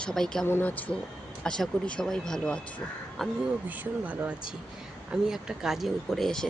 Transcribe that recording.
সবাই কেমন আছো? আশা করি সবাই ভালো আছো। আমিও ভীষণ ভালো আছি। আমি একটা কাজে উপরে এসে।